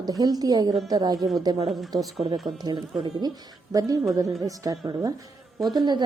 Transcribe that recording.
ಒಂದು ಹೆಲ್ತಿಯಾಗಿರುವಂಥ ರಾಗಿ ಮುದ್ದೆ ಮಾಡೋದನ್ನು ತೋರಿಸ್ಕೊಡ್ಬೇಕು ಅಂತ ಹೇಳಿ ಅಂದ್ಕೊಂಡಿದ್ದೀನಿ. ಬನ್ನಿ, ಮೊದಲನೇ ಸ್ಟಾರ್ಟ್ ಮಾಡುವ. ಮೊದಲನೇದಾಗಿ.